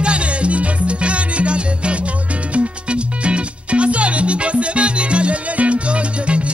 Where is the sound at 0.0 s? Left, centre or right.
Right.